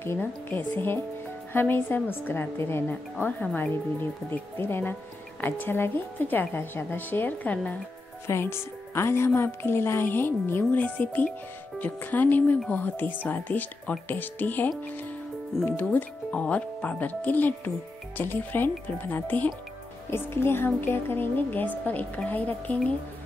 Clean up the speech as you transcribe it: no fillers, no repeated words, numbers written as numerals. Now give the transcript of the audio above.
ना कैसे हैं? हमेशा मुस्कुराते रहना और हमारी वीडियो को देखते रहना। अच्छा लगे तो ज़्यादा से ज़्यादा शेयर करना। फ्रेंड्स, आज हम आपके लिए लाए हैं न्यू रेसिपी जो खाने में बहुत ही स्वादिष्ट और टेस्टी है, दूध और पाउडर के लड्डू। चलिए फ्रेंड फिर बनाते हैं। इसके लिए हम क्या करेंगे, गैस पर एक कढ़ाई रखेंगे।